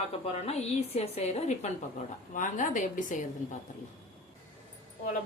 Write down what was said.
பார்க்க போகிறோன்னா ஈஸியாக செய்கிற ரிப்பன் பக்கோடா. வாங்க அதை எப்படி செய்கிறதுன்னு பார்த்துடலாம். போல்.